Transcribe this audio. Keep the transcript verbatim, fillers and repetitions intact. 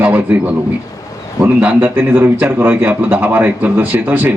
गावाचंही भलं होईल. म्हणून दानदात्यांनी जर विचार करावा की आपलं दहा बारा एकर जर शेत असेल.